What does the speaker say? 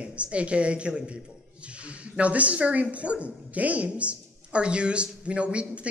Games, aka killing people. Now, this is very important. Games are used, we think